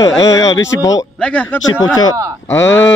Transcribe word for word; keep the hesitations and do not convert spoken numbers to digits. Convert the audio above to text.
Ờ, đi ship bộ. Ship bộ chợ. Ờ.